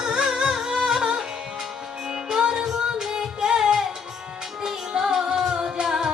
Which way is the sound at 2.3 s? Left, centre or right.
Right.